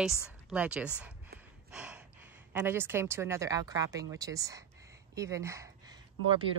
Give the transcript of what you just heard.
Ledges. And I just came to another outcropping, which is even more beautiful.